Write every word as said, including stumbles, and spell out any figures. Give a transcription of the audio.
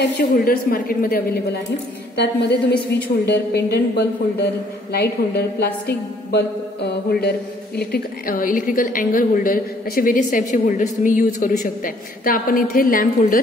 टाईपचे होल्डर्स मार्केटमध्ये अवेलेबल आहे. त्यातमध्ये तुम्ही switch holder, pendant bulb holder, light holder, plastic bulb holder, electric electrical angle holder असे various टाईपचे होल्डर्स तुम्ही यूज करू शकताय. तर आपण इथे लॅम्प होल्डर.